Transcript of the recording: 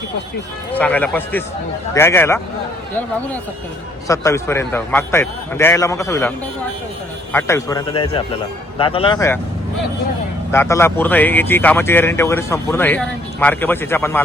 35. सांगायला 35, द्या घ्यायला? याला मागून या 27. 27 पर्यंत मागतायत आणि द्यायला मग कसं होईल? 28. 28 पर्यंत द्यायचं आहे आपल्याला. दाताला कसं आहे? दाताला पूर्ण आहे. याची कामाची गॅरंटी वगैरे संपूर्ण आहे. मार्के बसेची आपण.